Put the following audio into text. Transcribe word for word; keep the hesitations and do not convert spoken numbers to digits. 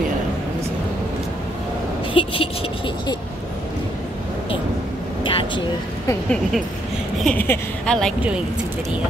Yeah, let me see. Got you. I like doing YouTube videos.